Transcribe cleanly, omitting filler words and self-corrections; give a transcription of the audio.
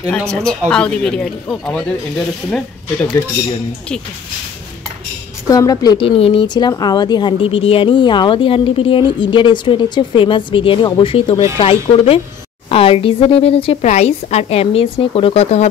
এর নাম হলো আওয়াধি বিরিয়ানি। আমাদের ইন্ডিয়া রেস্টুরেন্টে এটা বেস্ট বিরিয়ানি। ঠিক আছে। তো আমরা প্লেটে নিয়ে নিয়েছিলাম আওয়াধি হান্ডি বিরিয়ানি। এই আওয়াধি হান্ডি বিরিয়ানি ইন্ডিয়া রেস্টুরেন্টের হচ্ছে ফেমাস বিরিয়ানি, অবশ্যই তোমরা ট্রাই করবে। আর রিজনেবল হচ্ছে প্রাইস, আর অ্যাম্বিয়েন্স নিয়ে কোনো কথা হবে।